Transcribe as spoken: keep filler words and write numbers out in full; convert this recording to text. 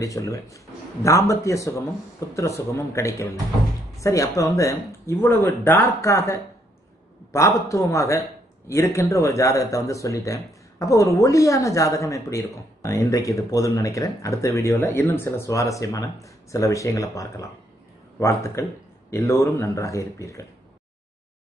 சொல்லுவேன். தாம்பத்திய சுகமும் புத்திர சுகமும் கிடைக்கவில்லை. சரி, அப்ப வந்து இவ்வளவு டார்க்காக பாபத்துவமாக இருக்கின்ற ஒரு ஜாதகத்தை வந்து சொல்லிட்டேன். அப்போ ஒரு ஒளியான ஜாதகம் எப்படி இருக்கும்? இன்றைக்கு இது போதும்னு நினைக்கிறேன். அடுத்த வீடியோவில் இன்னும் சில சுவாரஸ்யமான சில விஷயங்களை பார்க்கலாம். வாழ்த்துக்கள். எல்லோரும் நன்றாக இருப்பீர்கள்.